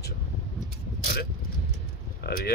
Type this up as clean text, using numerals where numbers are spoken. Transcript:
¿Vale? A 10.